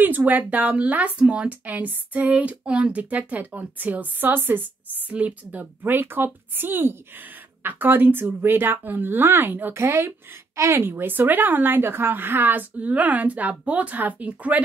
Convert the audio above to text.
Things went down last month and stayed undetected until sources slipped the breakup tea, according to Radar Online, okay? Anyway, so RadarOnline.com has learned that both have incredible